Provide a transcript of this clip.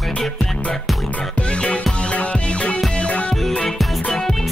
Work it never over. Work it harder, make it better, do it faster.